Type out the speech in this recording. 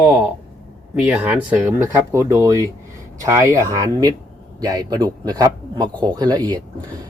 มีอาหารเสริมนะครับก็โดยใช้อาหารเม็ดใหญ่ปลาดุกนะครับ มาโขลกให้ละเอียด